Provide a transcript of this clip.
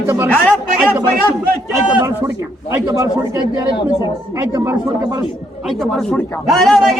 1200 টাকা, 1200 টাকা, 1 2 2.5 1200 টাকা, 1200 টাকা, 1200 টাকা।